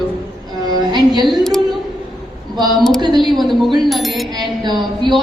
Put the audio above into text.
And ಎಲ್ಲರೂ ಮುಖದಲ್ಲಿ ಒಂದು ಮುಗುಳ್ನಗೆ and we all.